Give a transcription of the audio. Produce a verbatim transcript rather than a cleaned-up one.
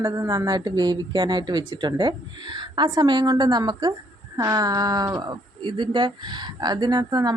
അത് നന്നായിട്ട് വേവിക്കാനായിട്ട് വെച്ചിട്ടുണ്ട്. ആ സമയം കൊണ്ട് നമുക്ക് ഇതിന്റെ അതിനകത്ത്.